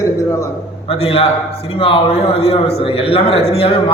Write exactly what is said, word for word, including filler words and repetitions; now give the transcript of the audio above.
ரெண்டு நாள் ஆகும். பார்த்தீங்களா, சினிமாவிலையும் அதிகம் எல்லாமே ரஜினியாவே.